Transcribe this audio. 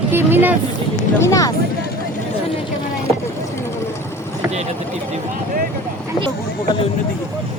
কি মিনাজ? মিনাজ। এটাতে টিপ দিব। ঘুরবো খালি অন্যদিকে।